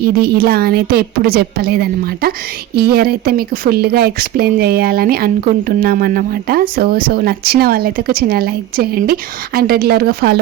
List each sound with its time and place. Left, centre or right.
0.0 s speech: right